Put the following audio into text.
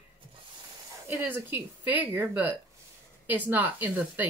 It is a cute figure, but it's not in the theme.